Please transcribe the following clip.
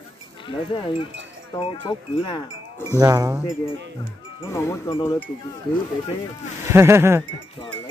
Lỡ thế này tao có cử nè. Dạ. Thế thì nó muốn cho nó lấy tụi cứ để thế.